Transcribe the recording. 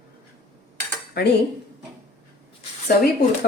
आणि चवीपुरतं.